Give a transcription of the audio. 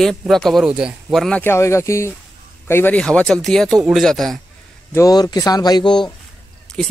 ये पूरा कवर हो जाए, वरना क्या होएगा कि कई बार हवा चलती है तो उड़ जाता है, जो और किसान भाई को। किसी।